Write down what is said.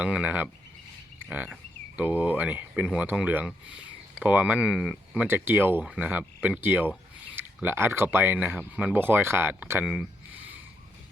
นะครับ ตัวอันนี้เป็นหัวทองเหลือง เพราะว่ามันจะเกลียวนะครับ เป็นเกลียว และอัดเข้าไปนะครับ มันบ่ค่อยขาดคัน